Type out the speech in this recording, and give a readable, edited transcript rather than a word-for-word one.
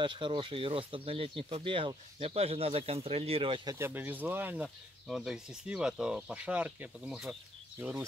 Хороший рост однолетних побегов. И опять же надо контролировать хотя бы визуально. Вот, если слива, то по шарке, потому что белорусские.